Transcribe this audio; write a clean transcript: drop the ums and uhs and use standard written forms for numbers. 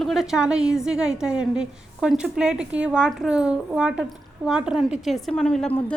కూడా చాలా ఈజీగా అవుతాయండి. కొంచెం ప్లేట్కి వాటర్ అంటించేసి మనం ఇలా ముద్ద.